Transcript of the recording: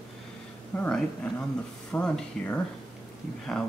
All right, and on the front here, you have